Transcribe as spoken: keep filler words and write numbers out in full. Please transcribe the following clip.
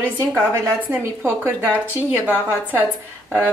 Օրիզին կավելացնեմ մի փոքր դարչին և աղացած։